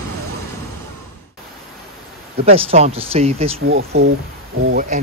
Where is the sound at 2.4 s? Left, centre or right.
Centre.